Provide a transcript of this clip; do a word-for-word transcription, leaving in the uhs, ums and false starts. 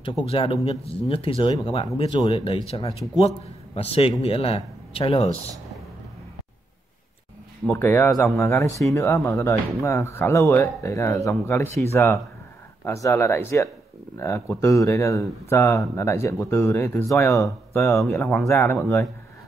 Cho quốc gia đông nhất nhất thế giới mà các bạn cũng biết rồi đấy, đấy chắc là Trung Quốc. Và C có nghĩa là China. Một cái dòng Galaxy nữa mà ra đời cũng khá lâu rồi đấy, đấy là dòng Galaxy Z. À, Z là đại diện à, của từ đấy, là Z là đại diện của từ đấy, từ Royal. Royal nghĩa là hoàng gia đấy mọi người.